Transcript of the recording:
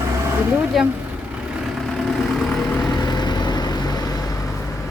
І людям.